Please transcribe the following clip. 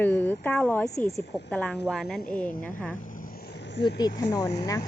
รือ 946 ตารางวานั่นเองนะคะ อยู่ติดถนนนะ